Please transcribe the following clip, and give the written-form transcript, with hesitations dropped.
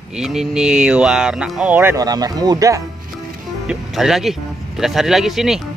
Ini nih warna oranye, warna merah muda. Yuk cari lagi. Kita cari lagi sini.